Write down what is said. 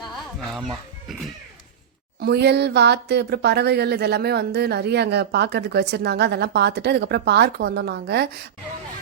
ஆமாம். முயல், வாத்து, அப்புறம் பறவைகள் இதெல்லாமே வந்து நிறைய அங்கே பார்க்கறதுக்கு வச்சுருந்தாங்க. அதெல்லாம் பார்த்துட்டு அதுக்கப்புறம் பார்க் வந்தோம் நாங்கள்.